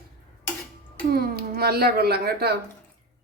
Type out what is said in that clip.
നല്ല കൊള്ളാം കേട്ടോ.